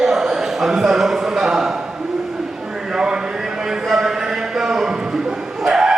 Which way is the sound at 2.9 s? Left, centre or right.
Centre.